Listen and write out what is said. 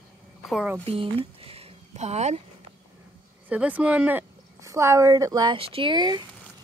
Coral bean pod. So this one flowered last year.